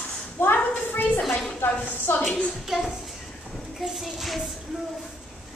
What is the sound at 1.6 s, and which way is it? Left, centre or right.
Speech, left.